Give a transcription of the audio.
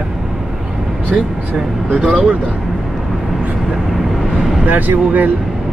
¿Sí? Sí. ¿Doy toda la vuelta? A ver si Google.